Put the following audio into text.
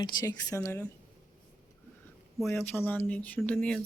Gerçek sanırım. Boya falan değil. Şurada ne yazıyor?